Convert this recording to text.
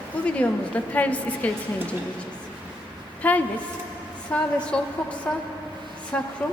Bu videomuzda pelvis iskeletini inceleyeceğiz. Pelvis, sağ ve sol koksa, sakrum.